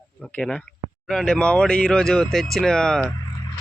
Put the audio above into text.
ఓకేనా? చూడండి, మా వాడు ఈరోజు తెచ్చిన.